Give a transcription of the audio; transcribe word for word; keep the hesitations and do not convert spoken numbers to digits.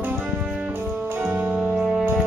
(no speech)